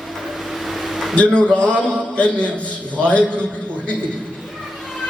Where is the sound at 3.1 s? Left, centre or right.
Left.